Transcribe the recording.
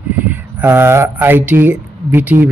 ITBT।